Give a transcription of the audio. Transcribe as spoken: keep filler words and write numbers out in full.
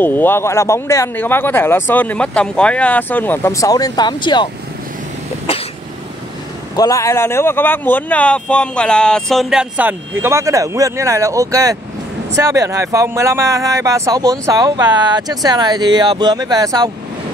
Phủ gọi là bóng đen thì các bác có thể là sơn thì mất tầm gói sơn khoảng tầm sáu đến tám triệu. Còn lại là nếu mà các bác muốn form gọi là sơn đen sần thì các bác cứ để nguyên như này là ok. Xe biển Hải Phòng mười lăm A hai ba sáu bốn sáu và chiếc xe này thì vừa mới về xong.